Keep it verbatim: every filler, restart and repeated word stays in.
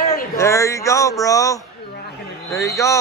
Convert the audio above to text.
There you go, bro. There you go.